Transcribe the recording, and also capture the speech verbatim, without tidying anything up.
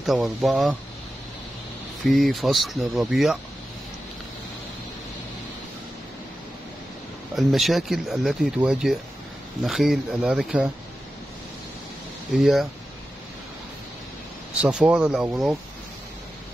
وأربعة في فصل الربيع. المشاكل التي تواجه نخيل الأريكا هي صفار الأوراق.